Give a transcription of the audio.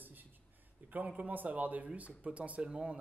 Spécifique. Et quand on commence à avoir des vues, c'est que potentiellement on